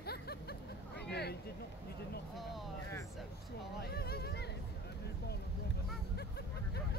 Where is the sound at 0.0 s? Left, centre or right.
Left.